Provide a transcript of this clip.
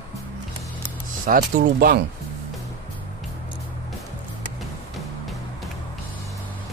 Satu lubang.